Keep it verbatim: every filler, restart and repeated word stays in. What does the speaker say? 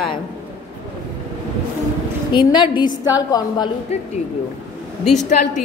In the distal convoluted tubule. Distal.